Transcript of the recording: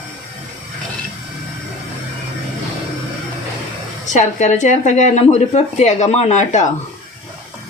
ശർക്കര ചേർത്ത കാരണം ഒരു പ്രത്യേക മണാട്ടോ.